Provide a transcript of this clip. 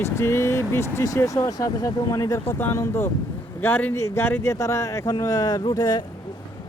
বৃষ্টি বৃষ্টি শেষ হওয়ার সাথে সাথে ওমানিদের কত আনন্দ। গাড়ি গাড়ি দিয়ে তারা এখন রুটে।